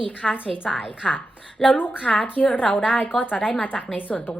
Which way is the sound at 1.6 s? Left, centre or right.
Left.